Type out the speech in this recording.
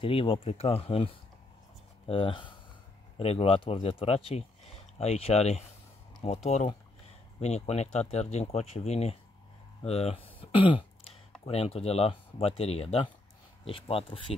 Baterie va pleca în regulator de turații. Aici are motorul, vine conectat, iar din coace vine curentul de la baterie, da? Deci 4 fire.